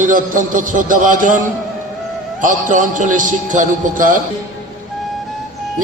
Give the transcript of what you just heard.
অত্যন্ত শ্রদ্ধাভাজন অত্র অঞ্চলের শিক্ষার উপকার।